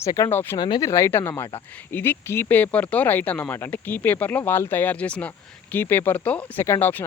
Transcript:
Second option అనేది right అన్నమాట. ఇది కీ పేపర్తో రైట్ అన్నమాట. అంటే కీ పేపర్లో వాళ్ళు తయారు చేసిన కీ పేపర్తో సెకండ్ ఆప్షన్.